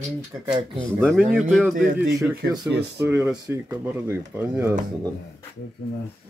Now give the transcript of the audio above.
Какая книга? Знаменитые адыги, черкесы в истории России и Кабарды. Понятно. Да. Тут у нас.